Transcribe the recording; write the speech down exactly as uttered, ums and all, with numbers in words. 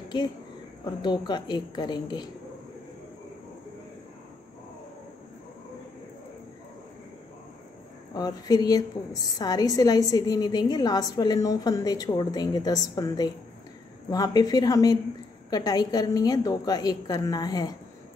के और दो का एक करेंगे। और फिर ये सारी सिलाई सीधी नहीं देंगे, लास्ट वाले नौ फंदे छोड़ देंगे, दस फंदे। वहाँ पे फिर हमें कटाई करनी है, दो का एक करना है।